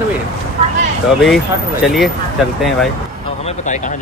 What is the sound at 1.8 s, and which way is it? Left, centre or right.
Speech, centre.